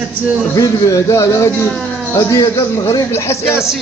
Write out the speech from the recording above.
فين هذا؟ هذا المغرب الحساسي.